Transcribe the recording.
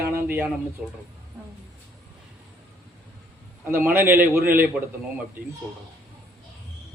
தியானம் தியானம்னு சொல்கிறது. அந்த மனநிலை ஒருநிலைப்படுத்தணும் அப்படின்னு சொல்கிறது.